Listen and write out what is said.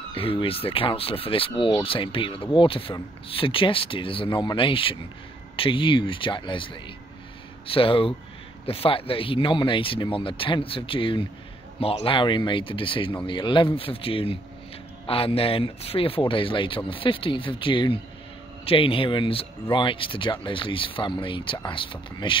Who is the councillor for this ward, St Peter of the Waterfront, suggested as a nomination to use Jack Leslie. So the fact that he nominated him on the 10th of June, Mark Lowry made the decision on the 11th of June, and then 3 or 4 days later, on the 15th of June, Jane Heerens writes to Jack Leslie's family to ask for permission.